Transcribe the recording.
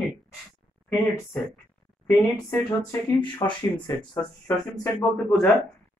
Finite set. Finite set হচ্ছে কি সসীম সেট। সসীম সেট বলতে বোঝায়